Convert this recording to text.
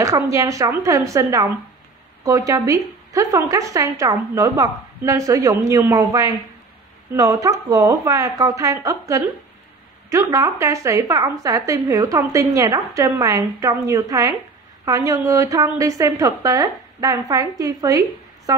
Không gian sống thêm sinh động. Cô cho biết thích phong cách sang trọng, nổi bật nên sử dụng nhiều màu vàng, nội thất gỗ và cầu thang ốp kính. Trước đó, ca sĩ và ông xã tìm hiểu thông tin nhà đất trên mạng trong nhiều tháng. Họ nhờ người thân đi xem thực tế, đàm phán chi phí. Sau.